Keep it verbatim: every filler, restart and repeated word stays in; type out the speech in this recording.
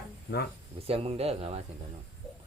เนาะ ไปเสี่ยงมึงเด้อก็ว่าซั่นแหล้วเนาะ